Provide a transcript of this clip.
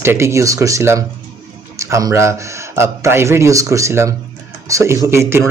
Static use করছিলাম, আমরা private use করছিলাম। সো এই তিন।